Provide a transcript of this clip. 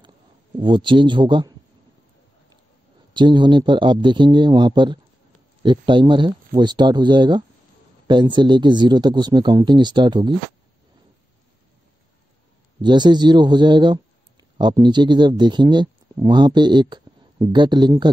वो चेंज होगा। चेंज होने पर आप देखेंगे वहाँ पर एक टाइमर है, वो स्टार्ट हो जाएगा। 10 से लेके 0 तक उसमें काउंटिंग स्टार्ट होगी। जैसे ही 0 हो जाएगा आप नीचे की तरफ देखेंगे वहाँ पे एक गेट लिंक का।